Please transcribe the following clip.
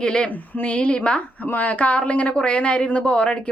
നീലിമ കാറിലിങ്ങനെ കുറേ നേരം ഇരുന്ന് ബോറടിക്കും.